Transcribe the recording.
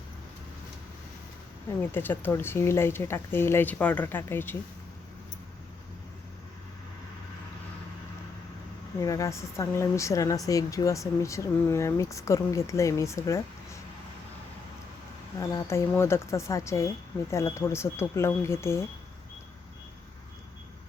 मी त्याच्यात थोडीशी इलायची टाकते, इलायची पावडर टाकायची. हे बघा, असं चांगलं मिश्रण असं एकजीव असं मिश्रण मिक्स करून घेतलं आहे मी सगळं. आणि आता हे मोदकचा साचा आहे, मी त्याला थोडंसं तूप लावून घेते.